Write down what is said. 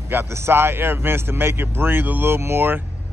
Got the side air vents to make it breathe a little more.